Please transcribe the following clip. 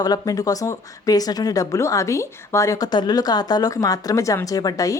Development కోసం వేసినటువంటి డబ్బులు అవి వారి యొక్క తల్లుల ఖాతాలోకి మాత్రమే జమ చేయబడ్డాయి.